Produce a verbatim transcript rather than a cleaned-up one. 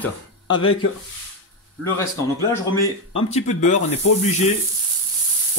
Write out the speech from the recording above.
Avec le restant. Donc là, je remets un petit peu de beurre, on n'est pas obligé.